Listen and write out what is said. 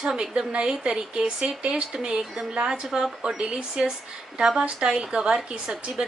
हम एकदम नए तरीके से टेस्ट में एकदम लाजवाब और डिलीशियस ढाबा स्टाइल गवार की सब्जी।